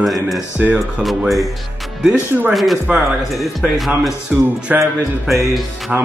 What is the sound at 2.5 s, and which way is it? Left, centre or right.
Speech, centre.